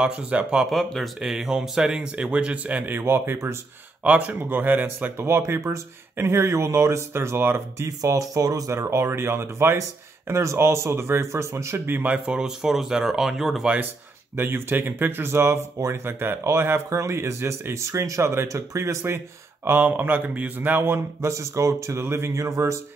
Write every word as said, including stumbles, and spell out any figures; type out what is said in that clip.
Options that pop up. There's a home settings, a widgets, and a wallpapers option. We'll go ahead and select the wallpapers. And here you will notice there's a lot of default photos that are already on the device. And there's also the very first one should be my photos, photos that are on your device that you've taken pictures of or anything like that. All I have currently is just a screenshot that I took previously. Um, I'm not gonna be using that one. Let's just go to the living universe.